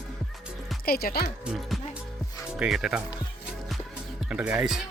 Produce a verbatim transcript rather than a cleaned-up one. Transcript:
കഴിച്ചോട്ടാ. കഴിക്കട്ടെ കേട്ടോ. കണ്ടോ ഗായ്സ്.